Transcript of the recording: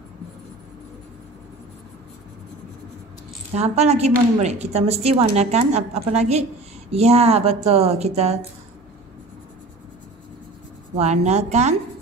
Dan apa lagi murid-murid? Kita mesti warnakan apa lagi? Ya, betul. Kita warnakan.